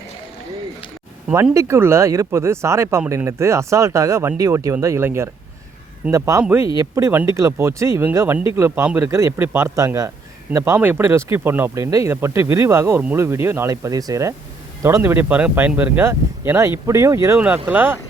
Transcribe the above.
வண்டிக்குள்ளே இருப்பது சாரை பாம்பு நினைத்து அசால்ட்டாக வண்டி ஓட்டி வந்த இளைஞர். இந்த பாம்பு எப்படி வண்டிக்குள்ளே போச்சு, இவங்க வண்டிக்குள்ளே பாம்பு இருக்கிறது எப்படி பார்த்தாங்க, இந்த பாம்பை எப்படி ரெஸ்கியூ பண்ணோம் அப்படின்னு இதை பற்றி விரிவாக ஒரு முழு வீடியோ நாளை பதிவு செய்கிறேன். தொடர்ந்து வீடியோ பாருங்கள், பயன்பெறுங்க. ஏன்னா இப்படியும் இரவு நேரத்தில்.